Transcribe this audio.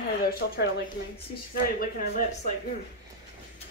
Her though, she'll try to lick me. See, she's already licking her lips like, mm.